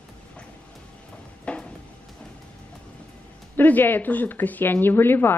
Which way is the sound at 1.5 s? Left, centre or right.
Left.